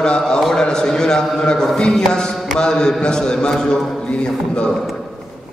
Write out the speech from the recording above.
Ahora la señora Nora Cortiñas, madre de Plaza de Mayo, línea fundadora.